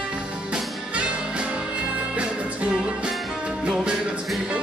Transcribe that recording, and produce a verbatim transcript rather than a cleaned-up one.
תנצחו, לא מנצחים.